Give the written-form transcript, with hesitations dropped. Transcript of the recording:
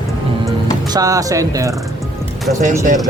Sa center. Sa center.